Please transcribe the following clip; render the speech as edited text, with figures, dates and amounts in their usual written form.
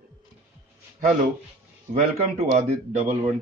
Hello, welcome to Aadit 11.